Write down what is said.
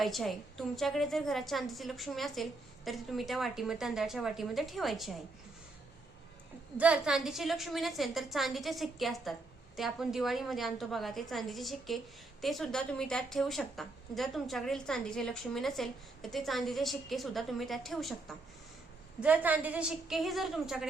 आहे. तुमच्याकडे जर घरात चांदीची लक्ष्मी असेल तर ती तुम्ही त्या वाटीमध्ये, तांदळाच्या वाटीमध्ये ठेवायची आहे. जर चांदीची लक्ष्मी नसेल तर चांदीचे सिक्के असतात, ते आपण दिवाळीमध्ये आणतो बघा, ते चांदीचे शिक्के, ते सुद्धा तुम्ही त्यात ठेवू शकता. जर तुमच्याकडे चांदीचे लक्ष्मी नसेल तर ते चांदीचे शिक्के सुद्धा तुम्ही त्यात ठेवू शकता. जर चांदीचे शिक्केही जर तुमच्याकडे